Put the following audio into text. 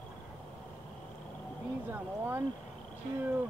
Bees on 1, 2,